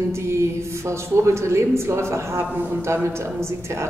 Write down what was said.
Die verschwurbelte Lebensläufe haben und damit am Musiktheater.